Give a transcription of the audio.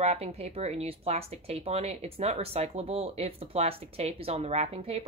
Wrapping paper and use plastic tape on it. It's not recyclable if the plastic tape is on the wrapping paper.